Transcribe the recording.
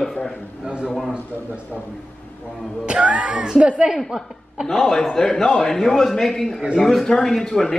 A freshman. That's the one that stopped me. One of those. The same one. No, it's there. No, and he was making. He was turning into a.